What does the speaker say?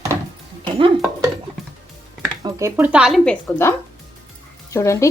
ఓకేనా? ఓకే, ఇప్పుడు తాలింపు వేసుకుందాం. చూడండి.